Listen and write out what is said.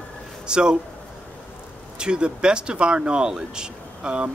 So, to the best of our knowledge,